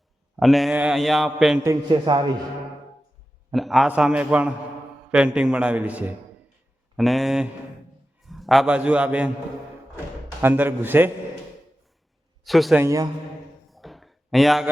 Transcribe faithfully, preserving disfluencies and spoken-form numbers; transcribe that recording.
અને અહીંયા પેન્ટિંગ છે સારી, અને આ સામે પણ પેન્ટિંગ બનાવેલી છે. અને આ બાજુ આ બેન અંદર ઘૂસે. શું છે અહીંયા? અહીંયા આગળ.